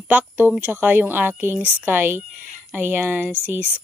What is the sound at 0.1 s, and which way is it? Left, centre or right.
Speech, right.